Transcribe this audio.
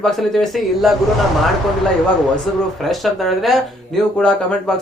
Box ಅಲ್ಲಿ ತಿಳಿಸಿ. ಇಲ್ಲ ಗುರು, ನಾನು ಮಾಡ್ಕೊಂಡಿಲ್ಲ, ಇವಾಗ ಹೊಸಬ್ರು ಫ್ರೆಶ್ ಅಂತ ಹೇಳಿದ್ರೆ ನೀವು ಕೂಡ ಕಮೆಂಟ್ ಬಾಕ್ಸ್.